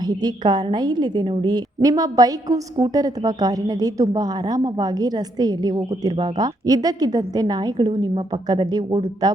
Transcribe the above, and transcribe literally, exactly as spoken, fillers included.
ಮಾಹಿತಿ ಕಾರಣ ಇಲ್ಲಿದೆ ನೋಡಿ. ನಿಮ್ಮ ಬೈಕು, ಸ್ಕೂಟರ್ ಅಥವಾ ಕಾರಿನಲ್ಲಿ ತುಂಬಾ ಆರಾಮವಾಗಿ ರಸ್ತೆಯಲ್ಲಿ ಹೋಗುತ್ತಿರುವಾಗ ಇದ್ದಕ್ಕಿದ್ದಂತೆ ನಾಯಿಗಳು ನಿಮ್ಮ ಪಕ್ಕದಲ್ಲಿ ಓಡುತ್ತಾ.